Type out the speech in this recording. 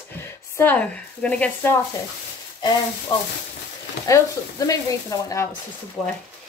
So we're going to get started. Well, the main reason I went out was to Subway.